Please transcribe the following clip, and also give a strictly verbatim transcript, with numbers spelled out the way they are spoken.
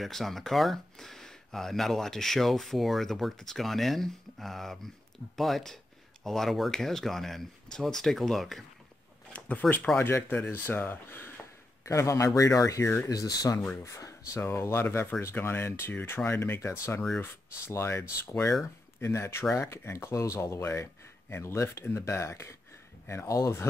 On the car. Uh, not a lot to show for the work that's gone in, um, but a lot of work has gone in. So let's take a look. The first project that is uh, kind of on my radar here is the sunroof. So a lot of effort has gone into trying to make that sunroof slide square in that track and close all the way and lift in the back. And all of